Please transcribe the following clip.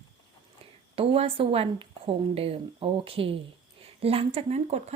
ตัวส่วนคงเดิม โอเค หลังจากนั้นกฎข้อ